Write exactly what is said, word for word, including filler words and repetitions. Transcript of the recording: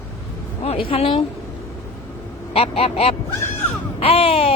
อ๋ออีกคันนึง แอบแอบแอบ เอ้ย